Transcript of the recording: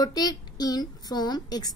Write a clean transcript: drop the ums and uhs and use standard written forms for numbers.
Protect it from.